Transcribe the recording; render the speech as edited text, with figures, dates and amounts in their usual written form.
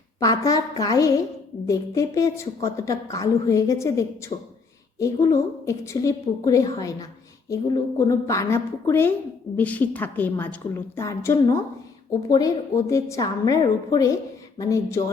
পাতার গায়ে দেখতে পেয়েছো কতটা কালো হয়ে গেছে, দেখছো? এগুলো অ্যাকচুয়ালি পুকুরে হয় না, এগুলো কোনো পানা পুকুরে বেশি থাকে এই মাছগুলো। তার জন্য ওপরের ওদের চামড়ার উপরে মানে জল।